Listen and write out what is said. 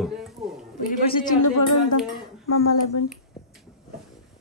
भोलि पर्सि चिन्नु पर्यो नि त मामालाई पनि।